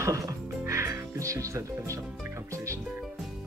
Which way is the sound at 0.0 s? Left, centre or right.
Right.